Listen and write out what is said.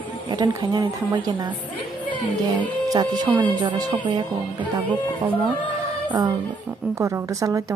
Attend khainani thangbai khena. Hinkhe chati soknani jora sokpaiya kho, hinkhe tabuk omo wngkorok rwchalai tongo.